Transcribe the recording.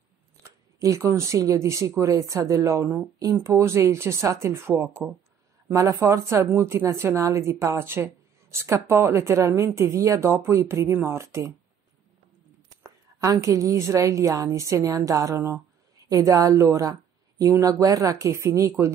Il Consiglio di sicurezza dell'ONU impose il cessate il fuoco, ma la forza multinazionale di pace scappò letteralmente via dopo i primi morti. Anche gli israeliani se ne andarono e da allora, in una guerra che finì col